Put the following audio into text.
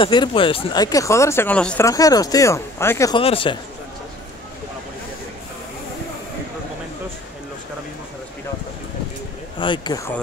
Decir, pues hay que joderse con los extranjeros, tío. Hay que joderse. Como la policía tiene que intervenir en unos momentos en los que ahora mismo se respira bastante incertidumbre. Hay que joderse.